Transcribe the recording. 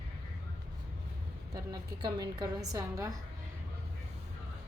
तर नक्की कमेंट करून सांगा.